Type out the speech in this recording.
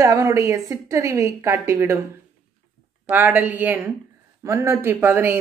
அவனுடைய சிற்றறிவை காட்டிவிடும். பாடல் எண் 315.